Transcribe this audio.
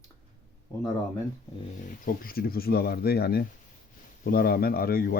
Ona rağmen çok güçlü nüfusu da vardı. Yani buna rağmen arı yuva